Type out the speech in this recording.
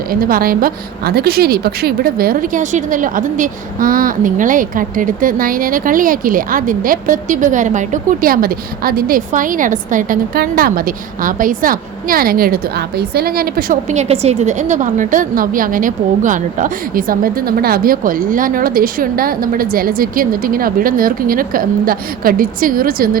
എന്ന് പറയുമ്പോൾ അതൊക്കെ ശരി, പക്ഷേ ഇവിടെ വേറൊരു ക്യാഷ് ഇരുന്നല്ലോ, അതെന്തേ? ആ നിങ്ങളെ കട്ടെടുത്ത് നയനനെ കള്ളിയാക്കിയില്ലേ, അതിന്റെ പ്രത്യുപകാരമായിട്ട് കൂട്ടിയാൽ മതി, അതിന്റെ ഫൈൻ അടച്ചതായിട്ട് അങ്ങ് കണ്ടാൽ മതി, ആ പൈസ ഞാനങ്ങ് എടുത്തു, ആ പൈസയെല്ലാം ഞാനിപ്പോൾ ഷോപ്പിംഗ് ഒക്കെ ചെയ്തത് എന്ന് പറഞ്ഞിട്ട് നവ്യ അങ്ങനെ പോകുകയാണ് കേട്ടോ. ഈ സമയത്ത് നമ്മുടെ അഭിയെ കൊല്ലാനുള്ള ദേഷ്യമുണ്ട് നമ്മുടെ ജലജയ്ക്ക്. എന്നിട്ട് ഇങ്ങനെ അഭിയുടെ നേർക്ക് ഇങ്ങനെ എന്താ കടിച്ച് കീറി ചെന്നിട്ട്.